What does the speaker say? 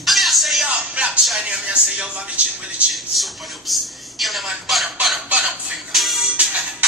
I say yo, Black Chiney, I say yo, Bobby Chin, Willie Chin, Super Dupes. Give them man, bun up, bun up, bun up finger.